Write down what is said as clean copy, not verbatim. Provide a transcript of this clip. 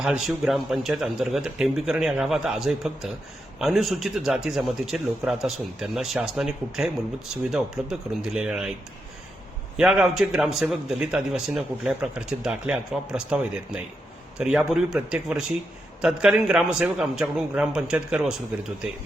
भालशिव ग्रामपंचायत अंतर्गत टेंभीकरण या गावात आजही फक्त अनुसूचित जाती जमातीचे लोक राहत असून त्यांना शासनाने कुठल्याही मूलभूत सुविधा उपलब्ध करून दिलेल्या नाहीत. या गावचे ग्रामसेवक दलित आदिवासींना कुठल्याही प्रकारचे दाखले अथवा प्रस्तावही देत नाही. तर यापूर्वी प्रत्येक वर्षी तत्कालीन ग्रामसेवक आमच्याकडून ग्रामपंचायत कर वसूल करीत होते.